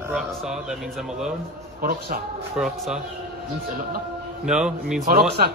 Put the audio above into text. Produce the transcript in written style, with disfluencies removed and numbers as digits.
Khoroksa, that means I'm alone. Khoroksa. Khoroksa. Means alone, no? No, it means Khoroksa.